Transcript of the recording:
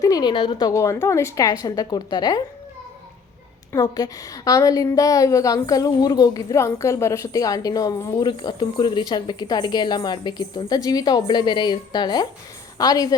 ನೀನು ಏನಾದರೂ ತಗೋ ಅಂತ ಒಂದಿಷ್ಟು ಕ್ಯಾಶ್ ಅಂತ ಕೊಡ್ತಾರೆ. ಓಕೆ, ಆಮೇಲಿಂದ ಇವಾಗ ಅಂಕಲು ಊರಿಗೆ ಹೋಗಿದ್ರು. ಅಂಕಲ್ ಬರೋಷ್ಟೊತ್ತಿಗೆ ಆಂಟಿನೂ ಊರಿಗೆ ತುಮಕೂರಿಗೆ ರೀಚ್ ಆಗಬೇಕಿತ್ತು, ಅಡುಗೆ ಎಲ್ಲ ಮಾಡಬೇಕಿತ್ತು ಅಂತ. ಜೀವಿತ ಒಬ್ಬಳೇ ಬೇರೆ ಇರ್ತಾಳೆ. ಆ ರೀಸನ್.